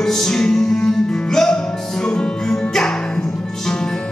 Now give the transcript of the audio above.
She looks so good, God, she.